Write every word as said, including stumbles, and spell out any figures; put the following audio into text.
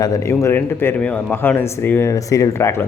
இவங்க ரெண்டு பேருமே மகாநதி சீரியல் சீரியல் ட்ராக்ல.